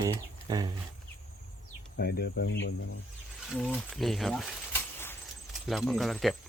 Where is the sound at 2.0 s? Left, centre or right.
Left.